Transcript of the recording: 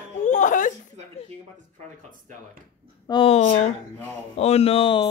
What? Because I've been hearing about this project called Stelic. Oh. Oh no. Oh no.